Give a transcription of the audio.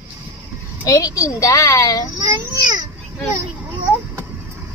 Eric tinggal. Mana?